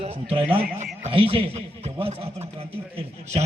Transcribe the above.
उतरायला पाहिजे, तेव्हाच आपण क्रांती.